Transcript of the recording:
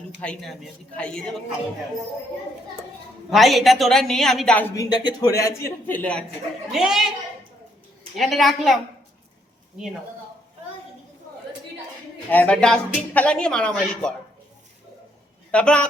আলু খাই না আমি, আজকে খাইয়ে দেবো, খাবো না। ভাই এটা তোরা নে, আমি ডাস্টবিনটাকে ধরে আছি, এটা ফেলে আছি, নে এখানে রাখলাম, নিয়ে নাও। হ্যাঁ, এবার ডাস্টবিন ফেলা নিয়ে মারামারি কর। তারপর।